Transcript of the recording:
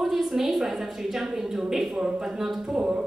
All these mayflies actually jump into riffle, but not pool.